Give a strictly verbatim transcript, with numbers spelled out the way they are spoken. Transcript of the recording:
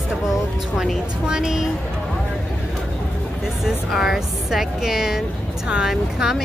Festival twenty twenty. This is our second time coming.